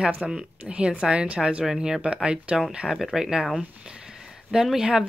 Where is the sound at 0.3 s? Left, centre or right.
Centre.